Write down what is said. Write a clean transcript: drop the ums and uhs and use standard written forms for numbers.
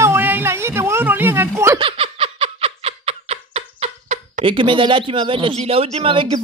Ahí la weón, olían a culo. Es que me da lástima verla así. La última vez que